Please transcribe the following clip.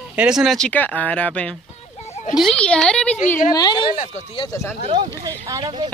Eres una chica árabe. Yo soy árabe, es mi hermano. Las costillas a Santi. Yo soy árabe.